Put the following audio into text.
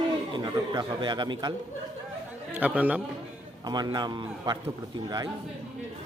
এই নাটকটা হবে আগামীকাল। আপনার নাম? আমার নাম পার্থপ্রতিম রায়।